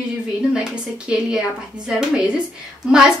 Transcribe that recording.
De vida, né? Que esse aqui ele é a partir de 0 meses, mas